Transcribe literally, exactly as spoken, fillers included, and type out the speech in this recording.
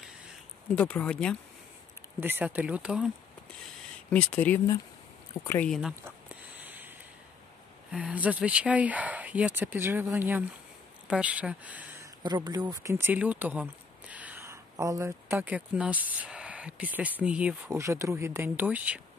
Доброго дня, десяте лютого, місто Рівне, Україна. Зазвичай я це підживлення перше роблю в кінці лютого, але так як в нас після снігів уже другий день дощ,